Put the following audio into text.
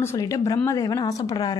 சொல்லிட்டு பிரம்மதேவன் ஆசைப்படுறாரு.